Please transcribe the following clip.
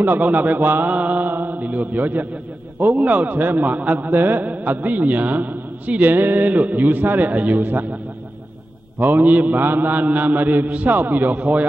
နှောက်ကောင်းတာပဲကွာ ဒီလိုပြောကြ။ ဦးနှောက်ထဲမှာ အသက်အသိဉာဏ်ရှိတယ်လို့ ယူဆတဲ့အယူဆ ဘုန်းကြီးဘာသာနာမည်တွေဖျောက်ပြီးတော့ဟောရ။